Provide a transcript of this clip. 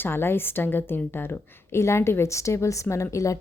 చాలా ఇష్టంగా తింటారు. ఇలాంటి వెజిటేబుల్స్ మనం ఇలా.